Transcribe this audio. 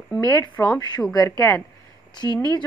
made from sugar cane. चीनी।